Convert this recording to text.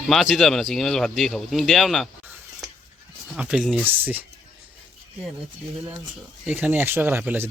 মাছ দিতে হবে না, চিংড়ি মাছ ভাত দিয়ে খাবো, তুমি দেও না। আপেল নিয়ে এসেছি, এখানে 100 টাকার আপেল আছে।